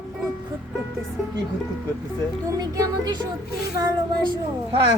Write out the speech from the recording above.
খুঁতখুত করতেছে। কি খুঁতখুত করতেছে? তুমি কি আমাকে সত্যিই ভালোবাসো? হ্যাঁ।